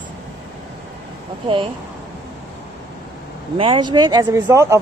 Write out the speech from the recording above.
Okay. Management as a result of